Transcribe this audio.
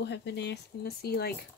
Have been asking to see like